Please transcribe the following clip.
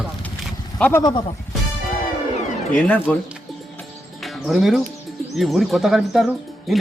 ఆపా. ఏందనుకోల్? మరి మీరు ఈ ఊరి కొత్త కనిపిస్తారు.